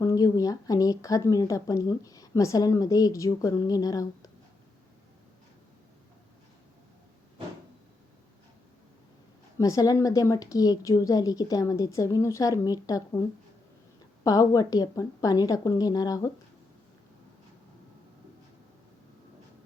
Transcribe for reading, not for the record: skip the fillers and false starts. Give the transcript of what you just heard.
घेऊया आणि एखाद मिनिट आपण ही मसाल्यांमध्ये एकजीव करून घेणार आहोत. मसाल्यांमध्ये मटकी एकजीव झाली की त्यामध्ये चवीनुसार मीठ टाकून पाव वाटी आपण पाणी टाकून घेणार आहोत.